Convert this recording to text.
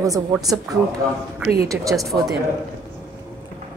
Was a WhatsApp group created just for them.